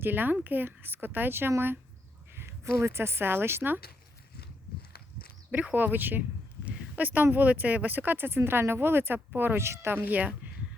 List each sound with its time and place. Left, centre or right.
0.0 s speech: right
5.5 s speech: right